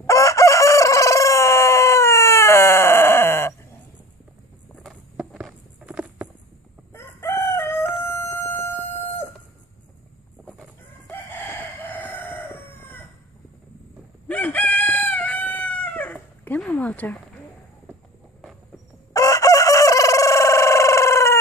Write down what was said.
Come on, Walter.